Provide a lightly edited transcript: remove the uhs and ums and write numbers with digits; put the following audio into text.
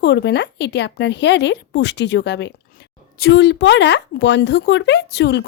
করবে না, এটি আপনার হেয়ারের পুষ্টি যোগাবে, চুল পড়া বন্ধ করবে, চুল।